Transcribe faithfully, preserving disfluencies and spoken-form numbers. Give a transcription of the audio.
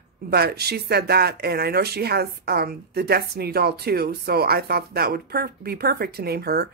But she said that, and I know she has um, the Destiny doll too, so I thought that would per- be perfect to name her.